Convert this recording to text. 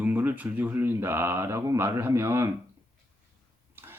눈물을 줄줄 흘린다라고 말을 하면.